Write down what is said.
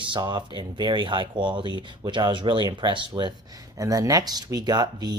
Soft and very high quality, which I was really impressed with. And then next we got the